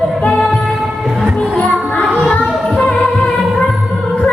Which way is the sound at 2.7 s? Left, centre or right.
Centre.